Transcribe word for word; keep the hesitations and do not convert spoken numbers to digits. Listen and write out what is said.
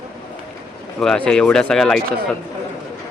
बघा, अशा एवढ्या सगळ्या लाईट्स असतात.